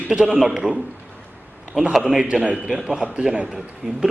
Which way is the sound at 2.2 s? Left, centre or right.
Centre.